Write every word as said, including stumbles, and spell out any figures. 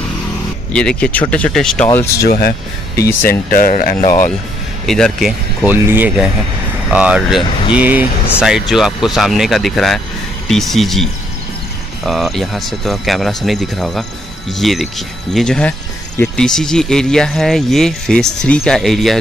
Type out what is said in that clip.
ये देखिए छोटे छोटे स्टॉल्स जो हैं T centre and all इधर के खोल लिए गए हैं। और ये साइड जो आपको सामने का दिख रहा है टी सी जी, यहाँ से तो कैमरा से नहीं दिख रहा होगा। ये देखिए ये जो है ये टी सी जी एरिया है, ये फेज़ थ्री का एरिया है।